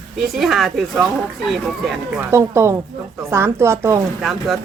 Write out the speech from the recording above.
ปี45ถือ264 600,000กว่า ตรงตรง ตรงๆ สามตัวตรง สามตัว